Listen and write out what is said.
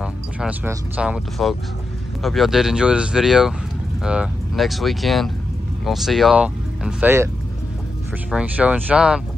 I'm trying to spend some time with the folks. Hope y'all did enjoy this video. Next weekend, I'm gonna see y'all in Fayette for Spring Show and Shine.